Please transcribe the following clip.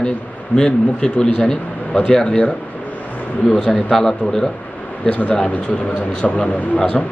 Main मुख्य टोली चाहिँ हतियार लिएर यो चाहिँ ताला तोडेर त्यसमा चाहिँ हामी चोरीमा चाहिँ संलग्न भएका छौँ।